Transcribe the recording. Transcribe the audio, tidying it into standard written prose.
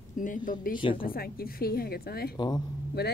ນີ້ ບອບบี้ສອນພາສາອັງກິດຟຣີໃຫ້ກັບເຈົ້າເດ້. ໂອ້ ບໍ່ໄດ